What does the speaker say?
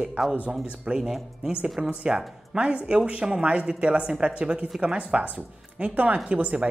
Always On Display, né? Nem sei pronunciar, mas eu chamo mais de tela sempre ativa que fica mais fácil. Então aqui você vai